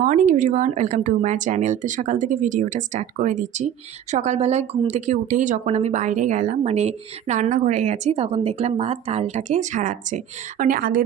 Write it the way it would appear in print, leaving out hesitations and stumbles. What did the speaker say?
Morning everyone, welcome to my channel. তো সকাল থেকে ভিডিওটা স্টার্ট করে দিচ্ছি। সকালবেলায় ঘুম থেকে উঠেই যখন আমি বাইরে গেলাম, মানে রান্নাঘরে গেছি, তখন দেখলাম মা তালটাকে ছাড়াচ্ছে। মানে আগের